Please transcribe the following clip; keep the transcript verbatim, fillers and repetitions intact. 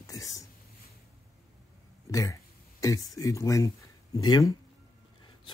This there, it's it went dim.